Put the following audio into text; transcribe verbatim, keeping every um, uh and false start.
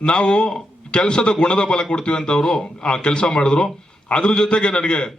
ನಾವು ಕೆಲಸದ ಗುಣದ ಬಲ ಕೊಡ್ತೀವಿ ಅಂತ ಅವರು ಆ ಕೆಲಸ ಮಾಡಿದ್ರು. ಅದ್ರ ಜೊತೆಗೆ ನನಗೆ.